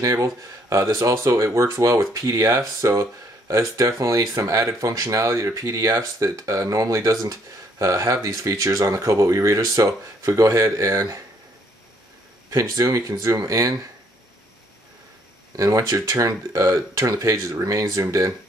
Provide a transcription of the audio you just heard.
Enabled. This also, it works well with PDFs, so that's definitely some added functionality to PDFs that normally doesn't have these features on the Kobo eReader. So if we go ahead and pinch zoom, you can zoom in, and once you turn the pages, it remains zoomed in.